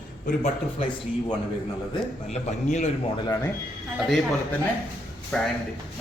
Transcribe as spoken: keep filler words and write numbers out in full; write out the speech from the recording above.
ഒരു ബട്ടർഫ്ലൈ സ്ലീവുമാണ് വരുന്നുള്ളത്. നല്ല ഭംഗിയുള്ള ഒരു മോഡലാണ്. അതേപോലെ തന്നെ പാൻറ്.